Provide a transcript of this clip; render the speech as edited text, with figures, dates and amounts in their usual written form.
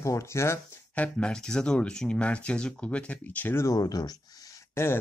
Ortaya hep merkeze doğrudur. Çünkü merkezci kuvvet hep içeri doğrudur. Evet.